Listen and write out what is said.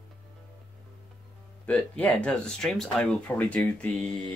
But yeah, in terms of streams, I will probably do the